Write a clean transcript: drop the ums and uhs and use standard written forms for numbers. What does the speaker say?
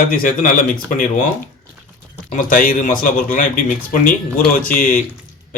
எல்லாத்தையும் சேர்த்து நல்லா மிக்ஸ் பண்ணிடுவோம். நம்ம தயிர் மசாலா பொருட்கள்லாம் எப்படி மிக்ஸ் பண்ணி ஊற வச்சு.